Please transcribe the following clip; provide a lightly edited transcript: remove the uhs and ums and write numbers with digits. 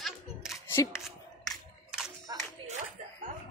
Sip.